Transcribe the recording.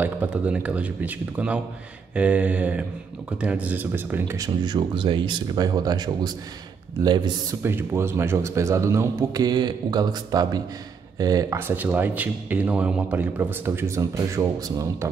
Like para estar dando aquela de aqui do canal. O que eu tenho a dizer sobre esse aparelho em questão de jogos é isso: ele vai rodar jogos leves, super de boas, mas jogos pesados não, porque o Galaxy Tab A7 Lite, ele não é um aparelho para você estar utilizando para jogos, não é um